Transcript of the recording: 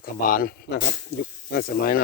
รัฐบาลนะครับ ยุคในสมัยนั้น